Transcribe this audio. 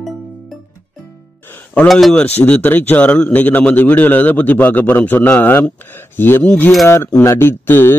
Hello viewers, இது திரைச்சாரல். இன்னைக்கு நம்ம இந்த வீடியோவில் எதை பற்றி பார்க்க போகிறோம் சொன்னால், எம்ஜிஆர் நடித்து